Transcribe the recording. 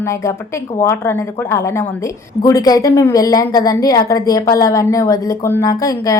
ఉన్నాయి కాబట్టి ఇంక వాటర్ అనేది కూడా అలానే ఉంది. గుడికి అయితే మేము వెళ్ళాం కదండి. అక్కడ దీపాలు అవన్నీ వదులుకున్నాక ఇంకా.